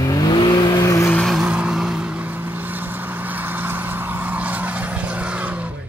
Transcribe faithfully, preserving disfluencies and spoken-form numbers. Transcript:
(no speech)